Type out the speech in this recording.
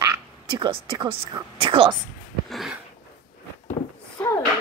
Too close, too close, too close. So.